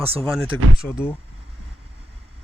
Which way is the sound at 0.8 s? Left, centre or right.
Centre.